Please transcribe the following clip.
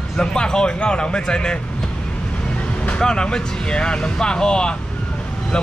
200块的，敢有人欲煎的？敢有人欲钱的啊？200块啊！